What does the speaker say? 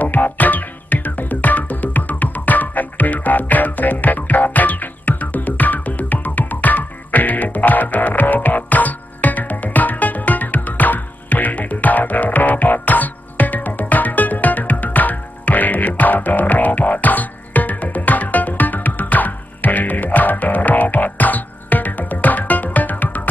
And we are dancing mechanics. We are the robots. We are the robots. We are the robots. We are the robots.